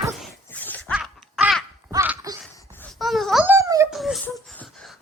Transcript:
Lan Allah mı yapıyorsun?